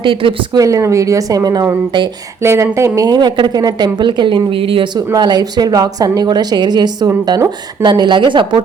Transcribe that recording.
ట్రిప్స్కి వెళ్ళిన వీడియోస్ ఏమైనా ఉంటే, లేదంటే మేము ఎక్కడికైనా టెంపుల్కి వెళ్ళిన వీడియోస్, నా life style blogs అన్నీ కూడా షేర్ చేస్తూ ఉంటాను. నన్ను ఇలాగే సపోర్ట్.